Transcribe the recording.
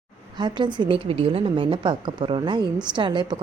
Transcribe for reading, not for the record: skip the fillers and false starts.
Hi friends, இன்றைக்கி வீடியோவில் நம்ம என்ன பார்க்க போகிறோன்னா, இன்ஸ்டாவில் இப்போ.